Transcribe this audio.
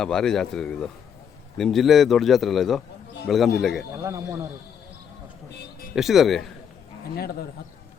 ಭಾರಿ ಜಾತ್ರೆ ರೀ ಇದು. ನಿಮ್ಮ ಜಿಲ್ಲೆ ದೊಡ್ಡ ಜಾತ್ರೆ ಅಲ್ಲ ಇದು, ಬೆಳಗಾಂ ಜಿಲ್ಲೆಗೆ. ಎಲ್ಲ ನಮ್ಮನವರು. ಎಷ್ಟಿದ್ದಾರೆ ರೀ? 12 ಅದಾವ್ರಿ, 10.